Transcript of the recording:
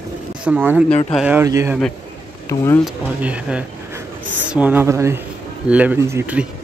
सामान हमने उठाया और ये है मैकडोनल्ड्स और ये है सोना पता नहीं लेबनीज़ ईटरी।